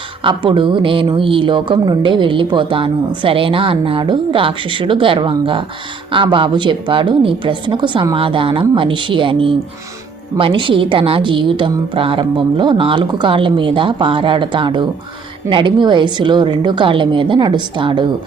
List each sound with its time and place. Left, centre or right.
0.2 s a woman's voice: right